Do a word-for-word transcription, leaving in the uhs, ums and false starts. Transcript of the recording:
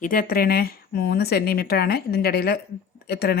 ഇത് എത്രയാണ്? മൂന്ന് സെൻറ്റിമീറ്റർ ആണ്. ഇതിന്റെ ഇടയിൽ എത്രയാണ്?